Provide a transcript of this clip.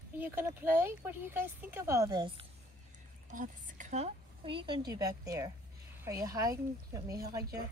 Are you going to play? What do you guys think of all this? All this cup? What are you going to do back there? Are you hiding? You want me to hide you?